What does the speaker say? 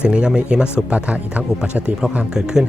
สิ่งนี้ย่อมมี Imassuppādā Idaṃ uppajjati เพราะความเกิดขึ้น